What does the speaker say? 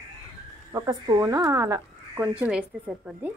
ఒక స్పూను అలా కొంచెం వేస్తే సరిపోద్ది.